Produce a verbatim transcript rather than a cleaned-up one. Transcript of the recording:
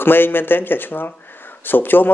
ក្មេងមែនទែនចេះឆ្ងល់ស្រូបចូលមក។